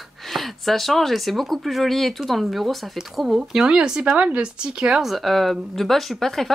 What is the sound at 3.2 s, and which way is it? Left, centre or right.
Speech, centre.